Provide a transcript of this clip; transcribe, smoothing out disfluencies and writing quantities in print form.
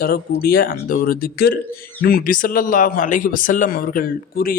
தரக்கூடிய அந்த ஒரு திக்ர். இன்னும் நபி ஸல்லல்லாஹு அலைஹி வஸல்லம் அவர்கள் கூறிய.